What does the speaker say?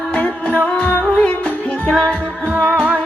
เม็ดน้อยให้กลายเป็นพลอย